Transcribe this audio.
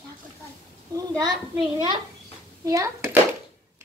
Enggak, nih ya. Ya.